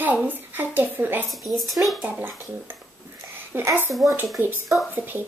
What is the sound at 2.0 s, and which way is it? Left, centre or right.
Speech, right.